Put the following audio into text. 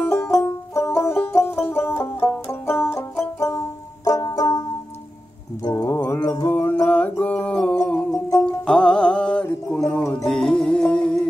বলবো না গো আর কোনো দিন।